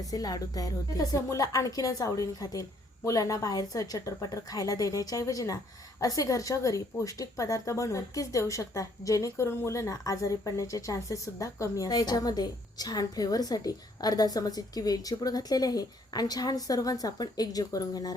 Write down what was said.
असे लाडू तयार होते. कसं मुलं आणखीनच आवडीने खातील. मुलांना बाहेरचं चटरपटर खायला देण्याच्या ऐवजी ना असे घरच्या घरी पौष्टिक पदार्थ बनवून नक्कीच देऊ शकता, जेणेकरून मुलांना आजारी पडण्याचे चान्सेस सुद्धा कमी असतात. याच्यामध्ये छान फ्लेवरसाठी अर्धा चमच इतकी वेलची पूड घातलेली आहे आणि छान सर्वांचा आपण एकजीव करून घेणार.